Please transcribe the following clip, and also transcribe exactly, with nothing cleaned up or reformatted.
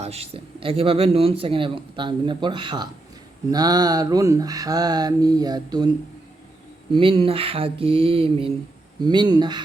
আসছে। একইভাবে নুন সেকেন্ড এবং তানবিনের পর হা, নারুন হামিয়াতুন, মিন হাকিমিন, মিন।